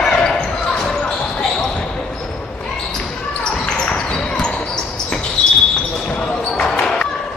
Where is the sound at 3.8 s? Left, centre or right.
Centre.